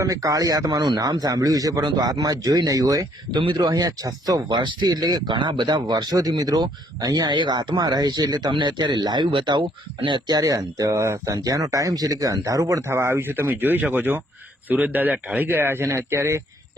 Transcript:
તમે કાળી આત્માનું નામ સાંભળ્યું છે, પરંતુ આત્મા જોઈ નહીં હોય. તો મિત્રો, અહીંયા 600 વર્ષથી, એટલે કે ઘણા બધા વર્ષોથી મિત્રો, અહીંયા એક આત્મા રહે છે. એટલે તમને અત્યારે લાઈવ બતાવું. અને અત્યારે સંધ્યાનો ટાઈમ છે, એટલે કે અંધારું પણ થવા આવ્યું છે. તમે જોઈ શકો છો, સુરજ દાદા ઢળી ગયા છે અને અત્યારે.